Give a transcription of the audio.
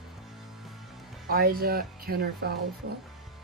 Isaac Kenner-Falfa.